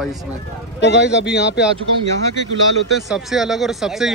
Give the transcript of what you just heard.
इसमें। तो गाइज अभी यहाँ पे आ चुका हूँ, यहाँ के गुलाल होते हैं सबसे अलग और सबसे।